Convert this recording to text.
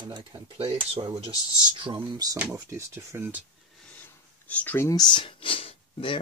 And I can play, so I will just strum some of these different strings there.